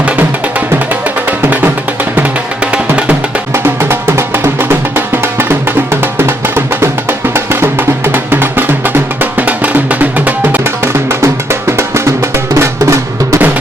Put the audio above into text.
(no speech)